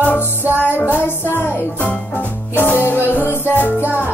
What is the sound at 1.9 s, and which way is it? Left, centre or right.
Music, left.